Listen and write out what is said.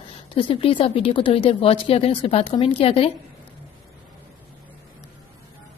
तो इसलिए प्लीज़ आप वीडियो को थोड़ी देर वॉच किया करें, उसके बाद कमेंट किया करें।